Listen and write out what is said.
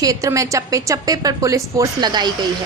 क्षेत्र में चप्पे चप्पे पर पुलिस फोर्स लगाई गई है।